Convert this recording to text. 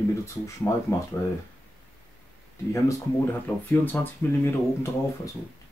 Zu schmal gemacht, weil die Hermeskommode hat, glaube ich, 24 mm oben drauf, also.